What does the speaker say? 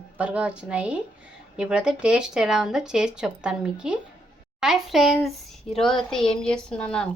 సూపర్గా వచ్చినాయి. ఇప్పుడైతే టేస్ట్ ఎలా ఉందో చేసి చెప్తాను మీకు. హాయ్ ఫ్రెండ్స్, ఈరోజు అయితే ఏం చేస్తున్నాను?